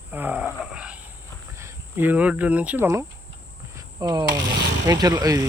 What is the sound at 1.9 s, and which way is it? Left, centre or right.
Speech, centre.